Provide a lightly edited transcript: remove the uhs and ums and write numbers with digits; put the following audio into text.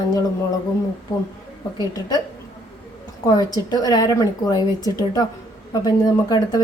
മഞ്ഞളും മുളകും ഉപ്പും ഒക്കെ ഇട്ടിട്ട് കുഴച്ചിട്ട് ഒരു അരമണിക്കൂറായി വെച്ചിട്ട് കേട്ടോ. അപ്പം ഇനി നമുക്ക് അടുത്ത.